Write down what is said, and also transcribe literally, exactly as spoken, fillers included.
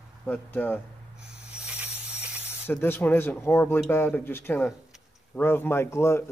But uh, said this one isn't horribly bad. I just kind of rub my glove.